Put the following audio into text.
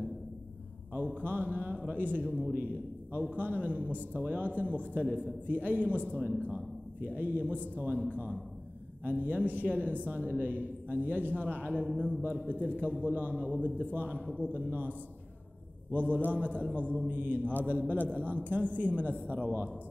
أو كان رئيس جمهورية أو كان من مستويات مختلفة، في أي مستوى كان، في أي مستوى كان، أن يمشي الإنسان إليه، أن يجهر على المنبر بتلك الظلامة وبالدفاع عن حقوق الناس وظلامة المظلومين. هذا البلد الآن كم فيه من الثروات؟